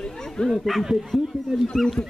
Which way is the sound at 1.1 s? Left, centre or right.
Centre.